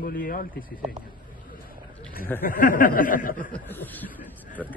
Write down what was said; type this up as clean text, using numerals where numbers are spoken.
Angoli alti si segna. Perché?